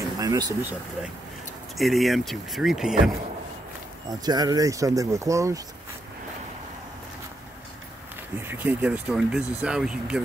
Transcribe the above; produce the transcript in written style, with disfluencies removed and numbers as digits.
I messed this up today. It's 8 a.m. to 3 p.m. on Saturday. Sunday we're closed. And if you can't get us during business hours, you can get